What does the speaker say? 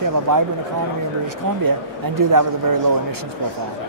Have a vibrant economy in British Columbia and do that with a very low emissions profile.